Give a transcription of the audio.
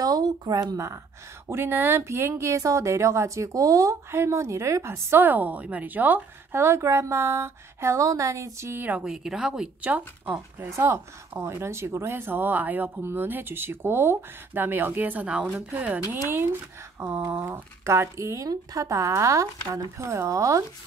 Saw grandma. 우리는 비행기에서 내려가지고 할머니를 봤어요. 이 말이죠. Hello grandma, hello 나니지 라고 얘기를 하고 있죠. 그래서 이런 식으로 해서 아이와 본문 해주시고 그 다음에 여기에서 나오는 표현인 got in 타다 라는 표현.